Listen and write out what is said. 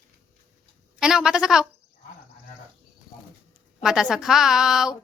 এ নাও বাতাসা খাও, বাতাসা খাও।